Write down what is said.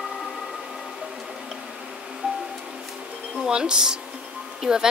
Once you have